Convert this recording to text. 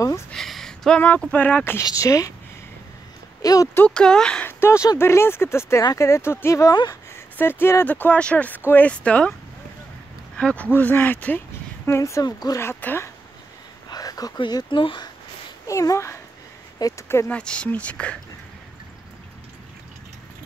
Това е малко параклище. И от тук, точно от Берлинската стена, където отивам, стартира The Clashers Quest. Ако го знаете, в момента съм в гората. Ах, колко уютно. Има ето тук една чешмичка.